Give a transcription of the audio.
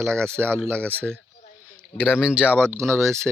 লাগাচ্ছে, আলু লাগাচ্ছে। গ্রামীণ যে আবাদগুলো রয়েছে।